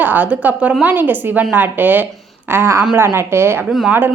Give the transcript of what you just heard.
அதுக்கப்புறமா நீங்கள் சிவன் நாட்டு, ஆம்லா நாட்டு அப்படின்னு மாடல்.